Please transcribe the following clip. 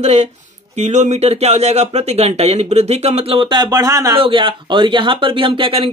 Kilometre क्या हो जाएगा प्रति घंटा, यानी वृद्धि का मतलब होता है बढ़ाना हो गया। और यहाँ पर भी हम क्या करेंगे?